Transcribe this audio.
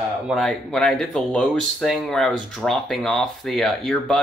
When I did the Lowe's thing where I was dropping off the earbuds.